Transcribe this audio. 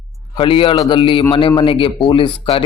ಹಳಿಯಾಳದಲ್ಲಿ ಮನೆ ಮನೆಗೆ ಪೊಲೀಸ್.